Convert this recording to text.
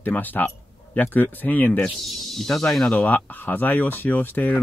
ってました。約1000円です。板材などは端材を使用している。